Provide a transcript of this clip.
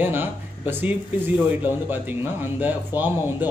ஏன்னா இப்போ CP08 வந்து பார்த்தீங்கன்னா அந்த ஃபார்மை வந்து